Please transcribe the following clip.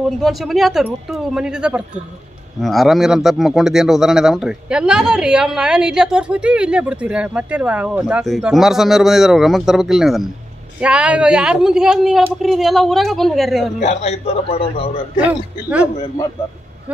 ಒಂದ್ ವರ್ಷ ಮನಿ ಆತವ್ರಿ, ಒಟ್ಟು ಮನಿದಿಂದ ಬರ್ತೀವಿ. ಆರಾಮಿರಂತ ಮಕ್ಕೊಂಡಿದ್ದು ಏನ್ರ ಉದಾಹರಣೆ ಅದಾವನ್ರಿ? ಎಲ್ಲ ಅದಾವ್ರಿ. ನಾವೇನು ಇಲ್ಲೇ ತೋರ್ಸ್ಕೋತೀವಿ, ಇಲ್ಲೇ ಬಿಡ್ತೀವಿ ರೀ. ಮತ್ತೆ ಕುಮಾರಸ್ವಾಮಿ ಅವ್ರು ಬಂದಿದ್ದಾರೆ, ಅವ್ರ ಗಮನಕ್ಕೆ ತರ್ಬೇಕಿಲ್ಲ ನೀವು ಇದನ್ನ? ಯಾರ ಮುಂದೆ ಹೇಳಿ ನೀವು ಹೇಳ್ಬೇಕ್ರಿ? ಇದೆಲ್ಲ ಊರಾಗ ಬಂದ್ ಹೋಗ್ಯಾರ್ರಿ ಅವ್ರು.